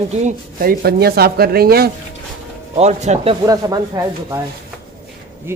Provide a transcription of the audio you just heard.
की सारी पन्नियाँ साफ कर रही हैं और छत पे पूरा सामान फैल चुका है।